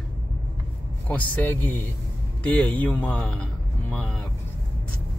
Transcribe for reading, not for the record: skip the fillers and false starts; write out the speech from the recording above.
Consegue ter aí uma